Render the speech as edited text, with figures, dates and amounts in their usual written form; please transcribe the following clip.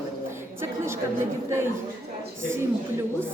Це книжка для дітей 7+.